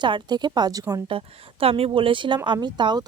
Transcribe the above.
4 থেকে 5 ঘন্টা। তো আমি বলেছিলাম আমি তাও।